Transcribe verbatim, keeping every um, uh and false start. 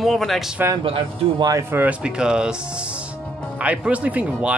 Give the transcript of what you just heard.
More of an X fan, but I do Y first because I personally think Y.